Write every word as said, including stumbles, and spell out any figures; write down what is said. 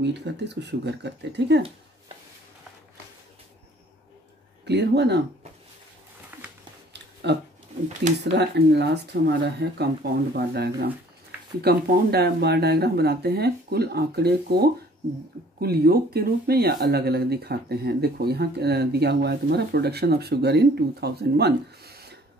Wheat करते, इसको sugar करते, ठीक है। क्लियर हुआ ना। अब तीसरा एंड लास्ट हमारा है कंपाउंड बार diagram. Compound bar diagram बनाते हैं कुल आंकड़े को कुल योग के रूप में या अलग अलग दिखाते हैं। देखो यहाँ दिया हुआ है तुम्हारा production of sugar in two thousand one।